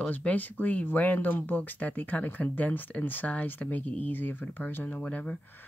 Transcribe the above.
So it's basically random books that they kind of condensed in size to make it easier for the person or whatever.